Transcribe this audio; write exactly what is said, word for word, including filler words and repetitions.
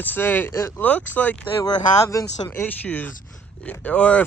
Say it looks like they were having some issues, or if